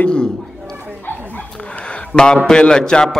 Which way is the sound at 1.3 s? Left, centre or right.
Left.